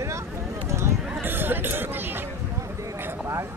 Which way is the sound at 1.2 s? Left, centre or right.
Right.